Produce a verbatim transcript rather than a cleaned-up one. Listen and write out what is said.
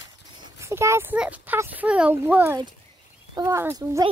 So guys, let's pass through a wood with all this rain.